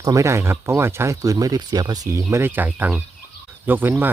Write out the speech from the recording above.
ก็ไม่ได้ครับ เพราะว่าใช้ฟืนไม่ได้เสียภาษีไม่ได้จ่ายตังค์ ยกเว้นว่า